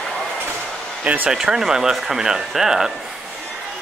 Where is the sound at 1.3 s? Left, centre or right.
Centre.